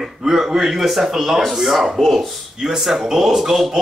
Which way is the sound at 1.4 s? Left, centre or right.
Centre.